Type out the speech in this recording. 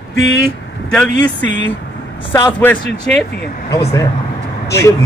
BWC Southwestern Champion. I was there. Wait.